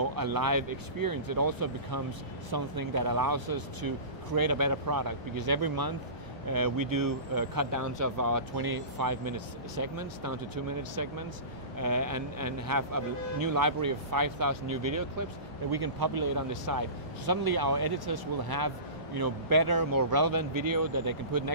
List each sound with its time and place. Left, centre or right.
0.0 s speech: right